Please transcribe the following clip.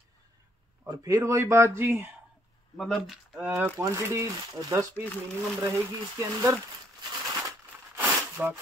और फिर वही बात जी, मतलब quantity 10 piece minimum रहेगी इसके अंदर।